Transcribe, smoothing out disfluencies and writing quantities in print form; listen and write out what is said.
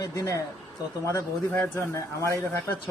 দিনে তো তোমাদের বৌদি ভাইয়ের জন্য আমার এই দেখো একটা।